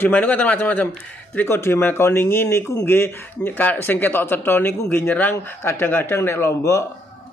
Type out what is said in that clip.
Niku kan macam-macam. Trichoderma koningii niku nggih sing ketok cetha niku nggih nyerang kadang-kadang nek lombok.